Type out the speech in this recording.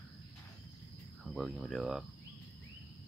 Không bự nhưng mà được.